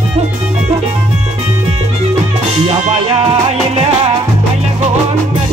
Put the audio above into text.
या बाया आईल्या आईल्या.